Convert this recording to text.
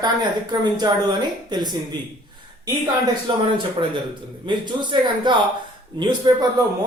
అతిక్రమించాడు అని తెలిసింది. ఈ కాంటెక్స్ట్ లో మనం చెప్పడం జరుగుతుంది. మీరు చూస్తే కనుక న్యూస్ పేపర్ లో.